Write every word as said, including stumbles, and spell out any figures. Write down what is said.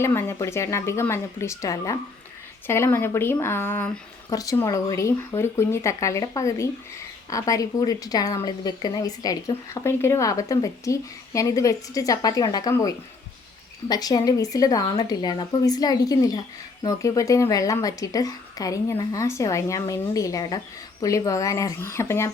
മഞ്ഞൾപ്പൊടി, ചേട്ടന് അധികം മഞ്ഞൾപ്പൊടി ഇഷ്ടമല്ല. ശകലം മഞ്ഞൾപ്പൊടിയും കുറച്ച് മുളക് പൊടിയും ഒരു കുഞ്ഞി തക്കാളിയുടെ പകുതി ആ പരിപ്പ് കൂടി ഇട്ടിട്ടാണ് നമ്മളിത് വെക്കുന്നത്. വിസിലടിക്കും. അപ്പോൾ എനിക്കൊരു അബദ്ധം പറ്റി, ഞാനിത് വെച്ചിട്ട് ചപ്പാത്തി ഉണ്ടാക്കാൻ പോയി. പക്ഷേ എന്റെ വിസിൽ താന്നിട്ടില്ലായിരുന്നു. അപ്പോൾ വിസിലടിക്കുന്നില്ല. നോക്കിയപ്പോഴത്തേനും വെള്ളം വറ്റിയിട്ട് കരിഞ്ഞ നാശമായി. ഞാൻ മിണ്ടിയില്ല കേട്ടോ. പുള്ളി പോകാനിറങ്ങി. അപ്പോൾ ഞാൻ.